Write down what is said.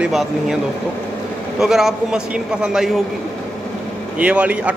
बात नहीं है दोस्तों। तो अगर आपको मशीन पसंद आई होगी ये वाली।